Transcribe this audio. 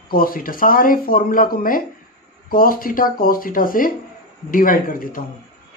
Cos theta. सारे formula को मैं cos theta cos theta से डिवाइड कर देता हूँ।